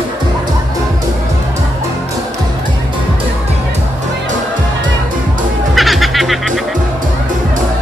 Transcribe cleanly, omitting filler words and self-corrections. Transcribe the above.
(no speech)